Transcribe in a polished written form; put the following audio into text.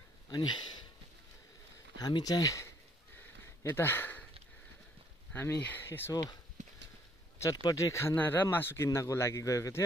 अनि हामी चाहिँ यता हामी यसो चटपटे खाना र मासु किन्नको लागि गएको थियो।